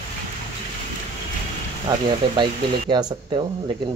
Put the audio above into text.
आप यहाँ पे बाइक भी लेके आ सकते हो, लेकिन।